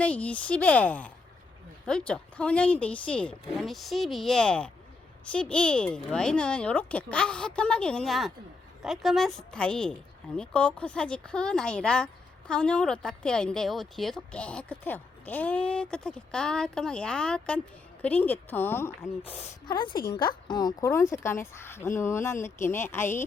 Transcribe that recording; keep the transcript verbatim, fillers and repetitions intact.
이십에 넓죠? 타원형인데 이십, 그 다음에 십이에 십이. 이 아이는 요렇게 깔끔하게 그냥 깔끔한 스타일. 있고 코사지 큰 아이라 타원형으로 딱 되어 있는데 요 뒤에도 깨끗해요. 깨끗하게 깔끔하게 약간 그린 계통, 아니 파란색인가? 어, 그런 색감의 싹 은은한 느낌의 아이.